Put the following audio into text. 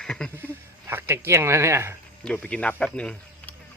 ผักจะเกลี้ยงแล้วเนี่ย หยุดไปกินน้ำแป๊บนึง